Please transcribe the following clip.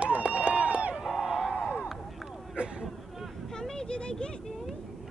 How many did they get, Daddy?